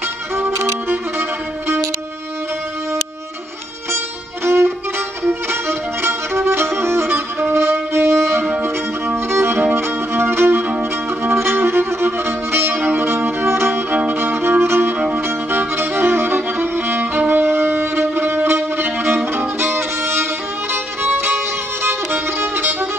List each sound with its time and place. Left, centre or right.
0.4 s music: right
4.5 s music: right
5.2 s violin: right
7.9 s music: right
8.6 s violin: right
9.8 s music: right
15.0 s music: right
15.2 s music: right